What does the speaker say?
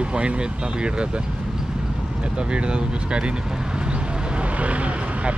Point में इतना भीड़ रहता है, इतना भीड़ रहता है तो कुछ कर ही नहीं पाए। कोई नहीं।